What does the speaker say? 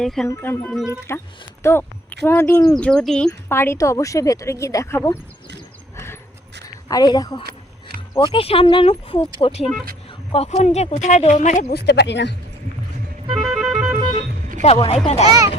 এখানকার মন্দিরটা। তো কোনোদিন যদি পারি তো অবশ্যই ভেতরে গিয়ে দেখাবো। আর এই দেখো, ওকে সামলানো খুব কঠিন, কখন যে কোথায় দৌড় মারে বুঝতে পারি না। যাবো না এখানে দাঁড়া।